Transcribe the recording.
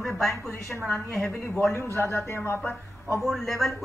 हमें buying position बनानी है, हेवीली वॉल्यूम्स आ जाते हैं वहां पर, और वो लेवल।